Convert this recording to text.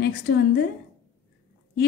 Next வந்து.